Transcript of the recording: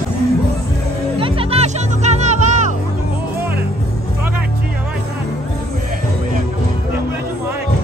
O que você tá achando do carnaval? Muito bom, olha. Só gatinha, vai, nada. Mulher demais.